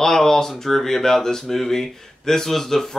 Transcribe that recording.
A lot of awesome trivia about this movie. This was the